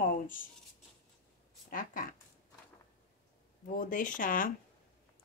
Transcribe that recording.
Molde pra cá. Vou deixar.